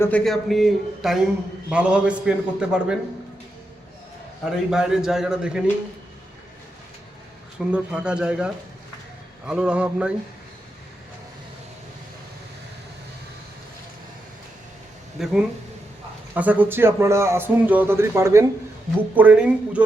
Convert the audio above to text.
থেকে আপনি টাইম ভালোভাবে স্পেন্ড করতে পারবেন। আর এই বাইরের জায়গাটা দেখে নিন, সুন্দর ফাঁকা জায়গা, আলোর অভাব নাই। দেখুন, আশা করছি আপনারা আসুন, যত তাড়াতাড়ি পারবেন বুক করে নিন পুজোর।